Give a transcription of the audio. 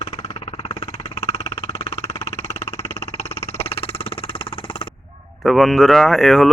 তো বন্ধুরা, এ হলো।